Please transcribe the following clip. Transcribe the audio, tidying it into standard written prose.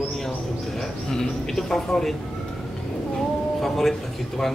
Kolonial juga. Itu favorit. Favorit bagi tuan.